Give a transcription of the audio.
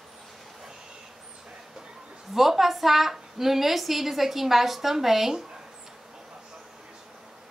Vou passar nos meus cílios aqui embaixo também.